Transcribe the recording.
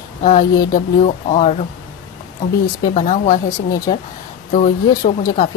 ये W और B इस पर बना हुआ है सिग्नेचर। तो ये सोप मुझे काफ़ी